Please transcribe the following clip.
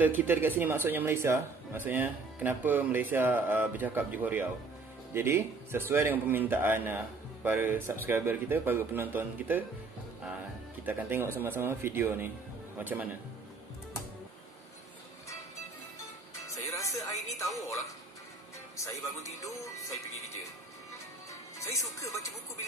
Kita dekat sini maksudnya Malaysia. Maksudnya kenapa Malaysia bercakap Johor Riau. Jadi sesuai dengan permintaan para subscriber kita, para penonton kita, kita akan tengok sama-sama video ni macam mana. Saya rasa air ni tawar lah. Saya bangun tidur, saya pergi kerja. Saya suka baca buku bila